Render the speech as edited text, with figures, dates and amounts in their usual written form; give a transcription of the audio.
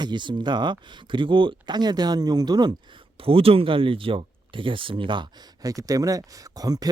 있습니다. 그리고 땅에 대한 용도는 보존관리지역 되겠습니다. 했기 때문에 건폐.